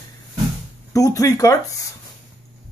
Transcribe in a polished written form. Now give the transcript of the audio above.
2-3 cuts.